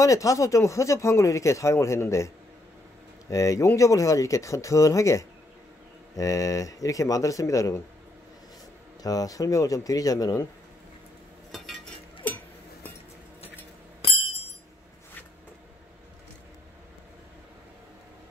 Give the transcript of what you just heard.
안에 다소 좀 허접한 걸 이렇게 사용을 했는데, 용접을 해가지고 이렇게 튼튼하게 이렇게 만들었습니다, 여러분. 자, 설명을 좀 드리자면은,